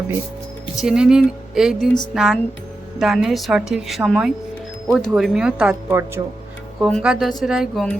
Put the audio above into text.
জেনে নিন এই দিন স্নান দানের সঠিক সময় ও ধর্মীয় তাৎপর্য। গঙ্গা দশহরায় গঙ্গা।